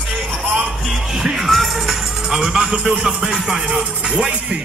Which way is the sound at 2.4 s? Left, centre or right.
Right.